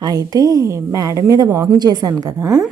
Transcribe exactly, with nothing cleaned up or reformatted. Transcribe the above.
అయితే మేడ మీద వాకింగ్ చేశాను కదా.